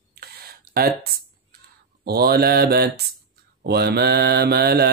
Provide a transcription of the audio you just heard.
At, ghalabat, wa ma.